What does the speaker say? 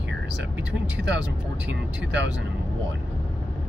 Here is that between 2014 and 2001,